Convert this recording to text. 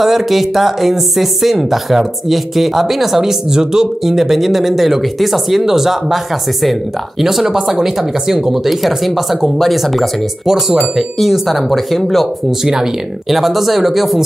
A ver que está en 60 Hz y es que apenas abrís YouTube, independientemente de lo que estés haciendo, ya baja a 60. Y no solo pasa con esta aplicación, como te dije recién, pasa con varias aplicaciones. Por suerte, Instagram, por ejemplo, funciona bien. En la pantalla de bloqueo funciona